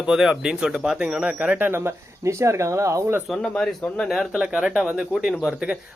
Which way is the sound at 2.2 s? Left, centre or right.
Right.